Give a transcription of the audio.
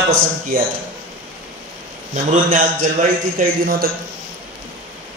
पसंद किया था। नमरूद ने आग जलवाई थी कई दिनों तक।